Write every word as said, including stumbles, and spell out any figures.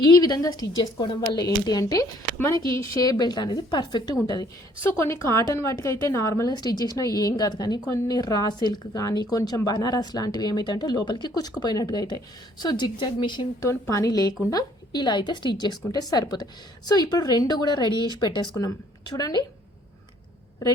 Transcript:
ఈ విధంగా స్టిచ్ చేసుకోవడం వల్ల ఏంటి అంటే మనకి షేప్ బెల్ట్ అనేది పర్ఫెక్ట్గా ఉంటుంది. సో కొన్ని కాటన్ వాటికైతే నార్మల్గా స్టిచ్ చేసినా ఏం కాదు, కానీ కొన్ని రా సిల్క్ కానీ కొంచెం బనారస్ లాంటివి ఏమైతే అంటే లోపలికి కుచ్చుకుపోయినట్టుగా అవుతాయి. సో జిగ్ జాగ్ మిషన్తో పని లేకుండా ఇలా అయితే స్టిచ్ చేసుకుంటే సరిపోతాయి. సో ఇప్పుడు రెండు కూడా రెడీ చేసి పెట్టేసుకున్నాం చూడండి.